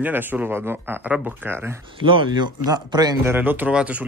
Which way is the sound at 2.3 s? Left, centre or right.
Right.